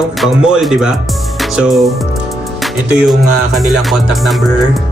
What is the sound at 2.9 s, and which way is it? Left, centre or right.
Music, centre.